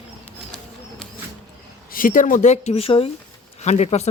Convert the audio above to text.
শীতের মধ্যে একটি বিষয় 100%